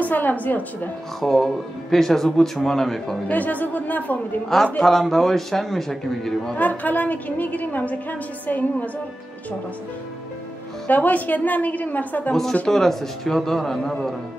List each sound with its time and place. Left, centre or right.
0.0 s a woman's voice: left
1.2 s speech: centre
3.3 s a woman's voice: left
4.8 s a man's voice: centre
6.5 s a woman's voice: left
10.9 s a woman's voice: left
12.6 s speech: centre